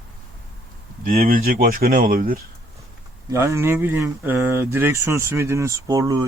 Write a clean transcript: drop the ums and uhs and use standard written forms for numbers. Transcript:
Diyebilecek başka ne olabilir? Yani ne bileyim, direksiyon simidinin sporluğu.